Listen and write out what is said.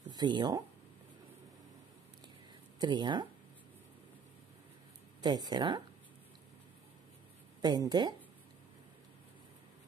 2, 3, 4, 5.